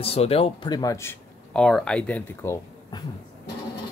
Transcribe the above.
So they all pretty much are identical.